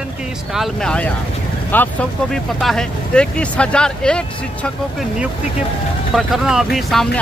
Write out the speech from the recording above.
के इस काल में आया। आप सबको भी पता है 21,001 शिक्षकों की नियुक्ति के प्रकरण अभी सामने।